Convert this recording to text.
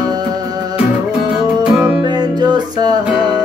پنهنجو سهارو.